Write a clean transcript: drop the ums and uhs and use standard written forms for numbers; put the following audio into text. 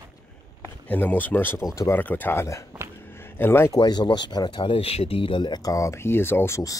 And the most merciful, tabarak wa ta'ala. And likewise, Allah subhanahu wa ta'ala is Shadeed al-Iqab. He is also